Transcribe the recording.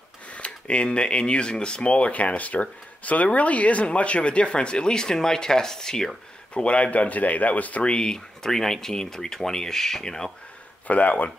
In using the smaller canister. So there really isn't much of a difference, at least in my tests here, for what I've done today. That was 319, 320-ish, you know, for that one.